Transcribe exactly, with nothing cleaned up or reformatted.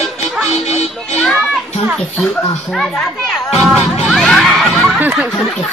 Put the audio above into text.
If you are horny. If.